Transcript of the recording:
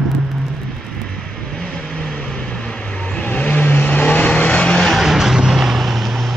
(no speech)